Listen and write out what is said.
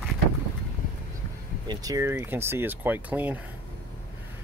Interior, you can see, is quite clean.